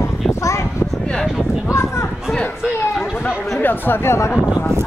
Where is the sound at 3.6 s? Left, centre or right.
Left.